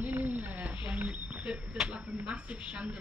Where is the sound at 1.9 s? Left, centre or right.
Right.